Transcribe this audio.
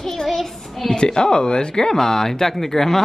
You oh, there's Grandma. You talking to Grandma?